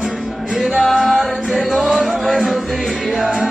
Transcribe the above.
Y darte los buenos días.